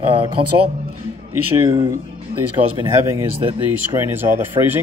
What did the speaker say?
console. The issue these guys have been having is that the screen is either freezing.